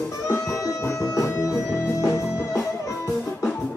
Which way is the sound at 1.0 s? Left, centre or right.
Left.